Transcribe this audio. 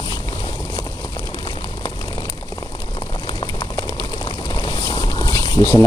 Di sana.